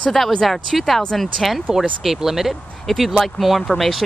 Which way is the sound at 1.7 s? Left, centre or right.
Centre.